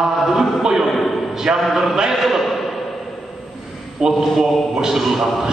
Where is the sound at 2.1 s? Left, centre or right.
Centre.